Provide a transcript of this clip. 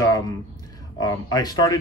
I started